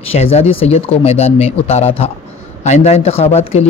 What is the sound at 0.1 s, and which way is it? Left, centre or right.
Speech, left.